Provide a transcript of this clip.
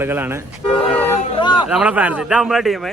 ആളുകളാണ് നമ്മളെ ഫാൻസ്. ഇതാ നമ്മളെ ടീം.